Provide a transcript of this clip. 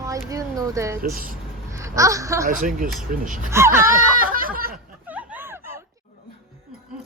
I didn't know that. This, I think it's finished.